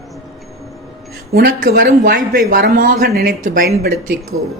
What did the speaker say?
உனக்கு வரும் வாய்ப்பை வரமாக நினைத்து பயன்படுத்திக்கோ.